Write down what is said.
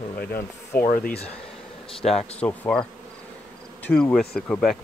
Have I done 4 of these stacks so far? 2 with the Quebec